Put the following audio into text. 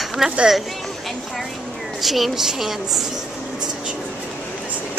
I'm gonna have to change hands.